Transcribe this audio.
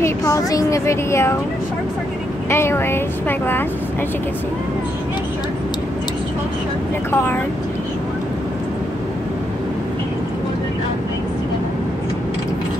Keep pausing the video. Anyways, my glass, as you can see. The car.